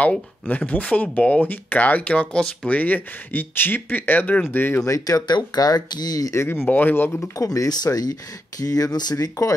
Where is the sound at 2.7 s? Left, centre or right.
Left.